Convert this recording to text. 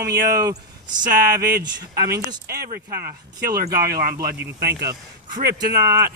Romeo, Savage. I mean, just every kind of killer Gavilan blood you can think of. Kryptonite.